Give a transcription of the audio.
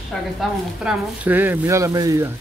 Ya que estamos, mostramos. Sí, mirá la medida.